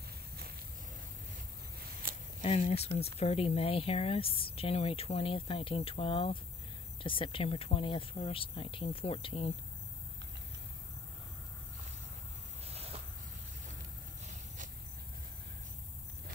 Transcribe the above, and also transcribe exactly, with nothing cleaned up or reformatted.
And this one's Vertie Mae Harris, January twentieth, nineteen twelve to September twentieth, nineteen fourteen.